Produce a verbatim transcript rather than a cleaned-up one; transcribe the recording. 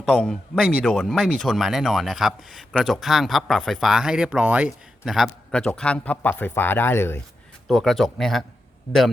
ตรงๆ ไม่มีโดนไม่มีชนมาแน่นอนนะครับ กระจกข้างพับปรับไฟฟ้าให้เรียบร้อยนะครับ กระจกข้างพับปรับไฟฟ้าได้เลย ตัวกระจกเนี่ยฮะเดิม